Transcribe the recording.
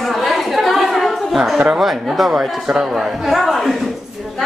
А, каравай? Ну давайте, каравай. Каравай.